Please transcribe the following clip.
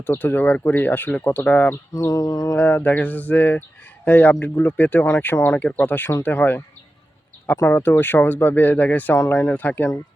তথ্য জোগাড় করি, আসলে কতটা দেখা যাচ্ছে যে এই আপডেটগুলো পেতে অনেক সময় অনেকের কথা শুনতে হয়। আপনারা তো সহজভাবে দেখা যাচ্ছে অনলাইনে থাকেন।